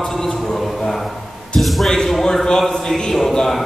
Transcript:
To this world, oh God, to spread your word for others to hear, oh God.